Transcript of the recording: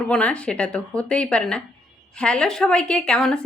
না, সেটা তো হতেই পারে না। হ্যালো সবাইকে, কেমন আছেন?